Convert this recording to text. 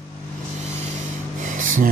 С